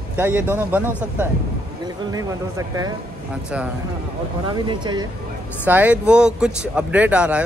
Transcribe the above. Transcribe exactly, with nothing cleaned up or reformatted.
क्या ये दोनों बंद हो सकता है? बिल्कुल नहीं बंद हो सकता है। अच्छा, हाँ, और होना भी नहीं चाहिए। शायद वो कुछ अपडेट आ रहा है।